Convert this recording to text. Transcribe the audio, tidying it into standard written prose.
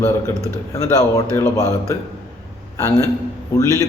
ഒക്കെ എടുത്തിട്ട് എന്നിട്ട് ആ ഓട്ടയുള്ള ഭാഗത്ത് അങ്ങ് ഉള്ളിൽ.